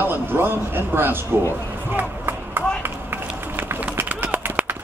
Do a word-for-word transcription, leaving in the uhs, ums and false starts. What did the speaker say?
Allen Drum and Brass Corps.